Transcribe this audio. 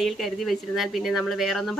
കരുതി വെച്ചിരുന്നാൽ പിന്നെ നമ്മൾ വേറൊന്നും.